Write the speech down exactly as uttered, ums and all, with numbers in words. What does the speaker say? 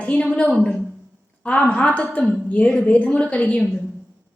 అధీనములో ఉండును. ఆ మహాతత్వము ఏడు భేదములు కలిగి ఉండును.